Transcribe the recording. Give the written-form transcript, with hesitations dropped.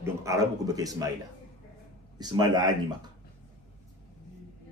Donc, Arabu ku be ke Ismaila. Ismaila a ɲi Makka.